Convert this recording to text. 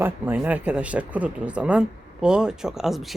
Bakmayın arkadaşlar, kuruduğu zaman bu çok az bir şey.